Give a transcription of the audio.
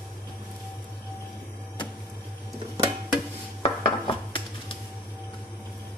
(no speech)